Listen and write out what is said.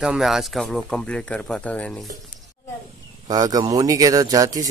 तो मैं आज का व्लॉग कंप्लीट कर पाता हूँ या नहीं। अगर मुनि के तो जाती।